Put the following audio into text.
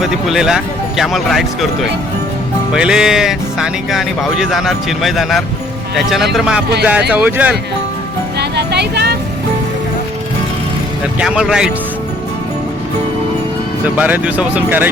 गणपतीपुलेला camel rides करतोय. पहिले सानिका आणि भाऊजी जाणार, चिन्मय जाणार, त्याच्यानंतर मग आपण जायचा. ओजल. तर कॅमल राईड्स तर बऱ्याच दिवसापासून करायची.